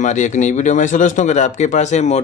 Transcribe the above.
हमारी एक नई वीडियो में। सो दोस्तों, अगर आपके पास है।